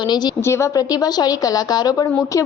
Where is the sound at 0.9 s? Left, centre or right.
Left.